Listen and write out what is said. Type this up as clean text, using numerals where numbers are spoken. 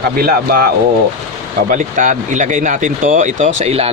Kabila ba o pabaliktad, ilagay natin ito sa ilalim.